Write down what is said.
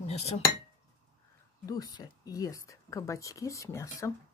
Мясом. Дуся ест кабачки с мясом.